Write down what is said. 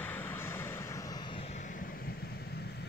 (no speech)